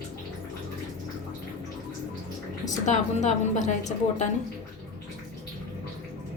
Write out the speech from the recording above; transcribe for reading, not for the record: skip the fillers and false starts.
असं दाबून दाबून भरायचं बोटाने.